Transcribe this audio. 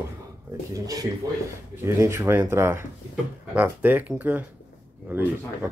Aqui a gente vai entrar na técnica ali.